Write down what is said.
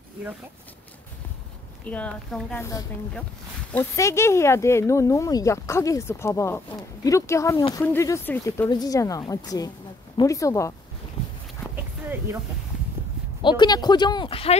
이렇게? 이거 중간도 당겨? 세게 해야 돼. 너 너무 약하게 했어. 봐봐. 이렇게 하면 흔들렸을 때 떨어지잖아. 맞지? 맞아. 머리 써봐. X 이렇게? 그냥 고정할.